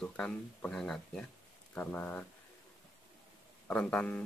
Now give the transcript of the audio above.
Membutuhkan penghangat ya, karena rentan.